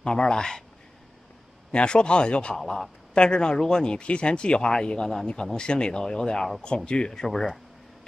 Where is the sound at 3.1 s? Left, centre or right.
Left.